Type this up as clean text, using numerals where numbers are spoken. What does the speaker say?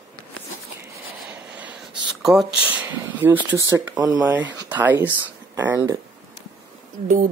Skorch used to sit on my thighs and do